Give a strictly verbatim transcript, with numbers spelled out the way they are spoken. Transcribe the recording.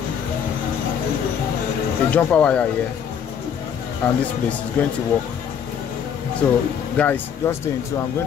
A jumper wire here, and this place is going to work. So guys, just stay in tune. I'm going.